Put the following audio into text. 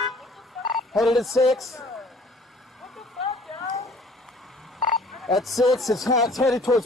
Headed at 6. At 6, it's headed towards.